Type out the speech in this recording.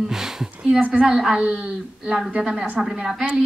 I després la Lutea també la seva primera pel·li.